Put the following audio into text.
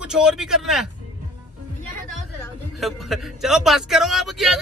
कुछ और भी करना है? चलो बस करो अब क्या।